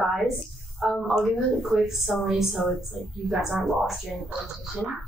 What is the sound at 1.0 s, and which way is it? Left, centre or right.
A woman's voice, centre.